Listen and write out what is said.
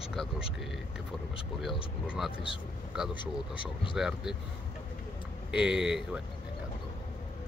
Cadros que foron expoliados polos nazis, cadros ou outras obras de arte. E, bueno, cando